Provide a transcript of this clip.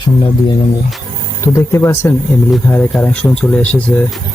দিয়ে নেব। তো দেখতে পাচ্ছেন এমপ্লিফায়ারের কানেকশন চলে এসেছে।